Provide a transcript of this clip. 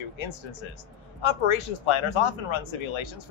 Instances. Operations planners often run simulations for